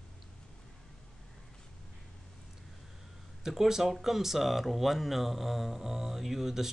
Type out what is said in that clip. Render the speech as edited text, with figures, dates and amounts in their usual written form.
The course outcomes are: one, the